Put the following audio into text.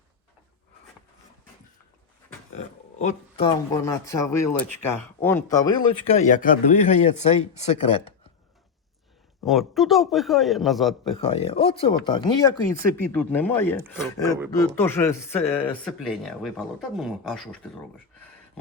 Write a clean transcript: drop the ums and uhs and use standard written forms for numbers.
От там вона, ця вилочка. Он та вилочка, яка двигає цей секрет. От, туди впихає, назад пихає. Оце отак. Ніякої цепі тут немає. Коробка випала. То ж сцеплення випало. Та ну, а що ж ти зробиш?